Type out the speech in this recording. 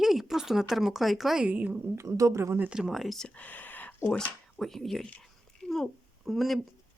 Я їх просто на термоклей клею, і добре вони тримаються. Ось, ой-ой. Ну, вони.